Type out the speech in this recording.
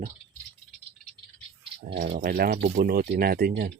Ayan, kailangan bubunutin natin yan.